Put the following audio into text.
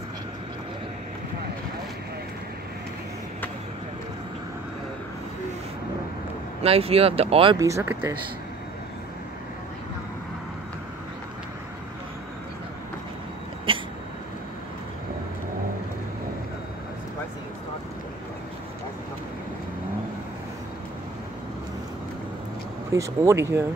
Nice view of the Arby's. Look at this. Please order here.